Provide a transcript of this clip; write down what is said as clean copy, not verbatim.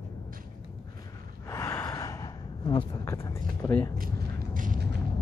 Vamos para acá tantito, por allá.